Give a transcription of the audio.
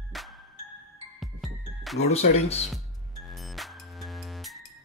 Go to settings.